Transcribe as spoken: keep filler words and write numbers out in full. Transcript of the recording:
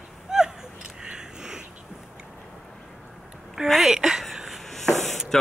All right.